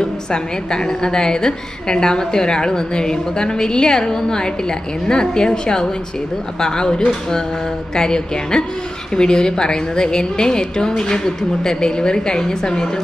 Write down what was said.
സമയത്താണ്, അതായത് രണ്ടാമത്തെ ഒരാൾ വന്നു കഴിയുമ്പോൾ, കാരണം വലിയ അറിവൊന്നും ആയിട്ടില്ല, എന്നാൽ അത്യാവശ്യമാവുകയും ചെയ്തു. അപ്പോൾ ആ ഒരു കാര്യമൊക്കെയാണ് ഈ വീഡിയോയിൽ പറയുന്നത്. എന്റെ ഏറ്റവും വലിയ ബുദ്ധിമുട്ട് ഡെലിവറി കഴിഞ്ഞ സമയത്തും.